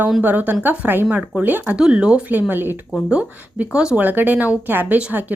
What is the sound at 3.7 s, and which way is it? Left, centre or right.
Speech, centre.